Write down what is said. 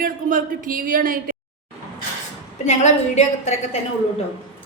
എടുക്കുമ്പോൾ അവർക്ക് TV ആണായിട്ട്. അപ്പം ഞങ്ങളെ വീഡിയോ ഇത്രയൊക്കെ തന്നെ ഉള്ളൂ കേട്ടോ.